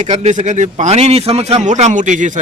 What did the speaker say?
કરી શકે. પાણીની સમસ્યા મોટા મોટી છે.